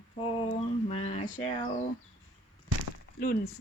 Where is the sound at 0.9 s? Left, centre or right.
Centre.